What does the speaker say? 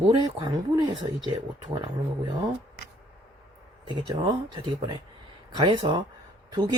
물의 광분해에서 이제 O2가 나오는 거고요. 되겠죠? 자, 디귿번에 가에서 두